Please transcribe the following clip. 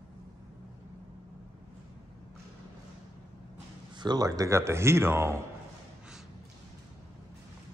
Feel like they got the heat on.